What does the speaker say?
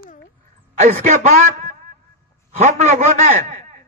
इसके बाद हम लोगों ने।